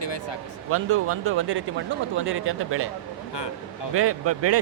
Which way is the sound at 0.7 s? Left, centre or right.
Right.